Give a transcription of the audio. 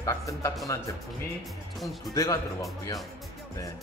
따끈따끈한 제품이 총 2대가 들어왔고요. 네.